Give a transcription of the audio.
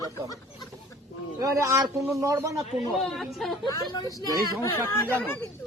এবারে আর কোনো নড়বা না কোনো। এই সমস্যা কি জানো?